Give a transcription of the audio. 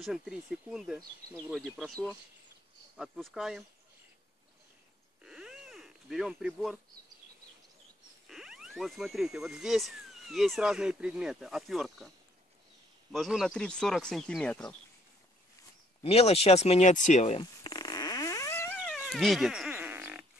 Держим 3 секунды, ну вроде прошло. Отпускаем. Берем прибор. Вот смотрите, вот здесь есть разные предметы. Отвертка. Вожу на 30-40 сантиметров. Мелочь сейчас мы не отсеиваем. Видит.